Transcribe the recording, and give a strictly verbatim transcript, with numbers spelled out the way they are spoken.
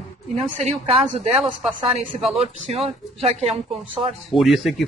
E não seria o caso delas passarem esse valor para o senhor, já que é um consórcio? Por isso é que